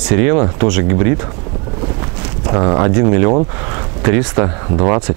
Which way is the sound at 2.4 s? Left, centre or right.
Right.